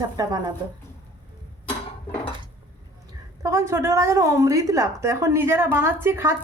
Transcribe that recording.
ঝাপটা বানাতো। তখন ছোটোবেলা যেন অমৃত লাগতো, এখন নিজেরা বানাচ্ছি, খাচ্ছি।